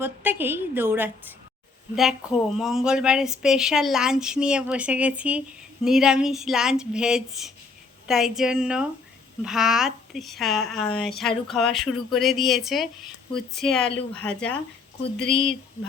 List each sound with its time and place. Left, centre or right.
0.0 s a woman's voice: centre
15.3 s speech: left